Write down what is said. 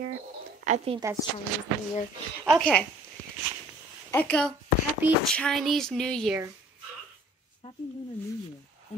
I think that's Chinese New Year. Okay. Echo, happy Chinese New Year. Happy Lunar New Year.